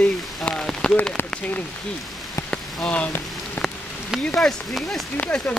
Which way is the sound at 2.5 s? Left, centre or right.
Centre.